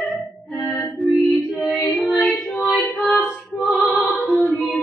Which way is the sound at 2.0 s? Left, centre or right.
Centre.